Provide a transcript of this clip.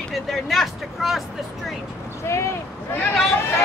Their nest across the street. You know,